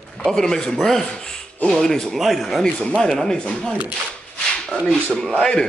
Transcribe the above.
I'm finna make some breakfast. Oh, I need some lighting. I need some lighting. I need some lighting. I need some lighting.